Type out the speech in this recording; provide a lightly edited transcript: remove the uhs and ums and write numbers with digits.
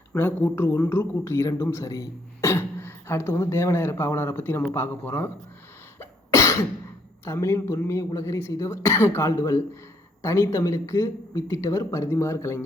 கூற்று 1, கூற்று 2ம் சரி. அடுத்து வந்து தேவநாயர் பாவாணரை பற்றி நம்ம பார்க்க போகிறோம். தமிழின் தொன்மையை உலகறி செய்தவர் கால்டுவெல். தனித்தமிழுக்கு வித்திட்டவர் பரிதிமாற் கலைஞர்.